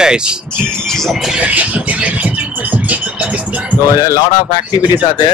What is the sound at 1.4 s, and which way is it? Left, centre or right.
Music, right.